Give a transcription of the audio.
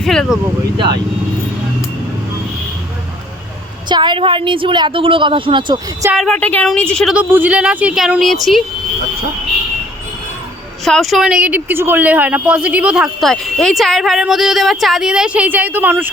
ফেলে দেবো। ওইটাই। চায়ের ভাঁড় নিয়েছি বলে এতগুলো কথা শোনাচ্ছ। চায়ের ভাঁড়টা কেন নিয়েছি সেটা তো বুঝলে না যে কেন নিয়েছি। আচ্ছা। সবসময় নেগেটিভ কিছু করলে হয় না, পজিটিভও থাকতে হয়। এই চায়ের ভাঁড়ের মধ্যে যদি আবার চা দিয়ে দেয়, সেই চাই তো মানুষ।